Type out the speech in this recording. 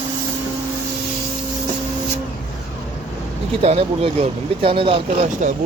İki tane burada gördüm. Bir tane de arkadaşlar.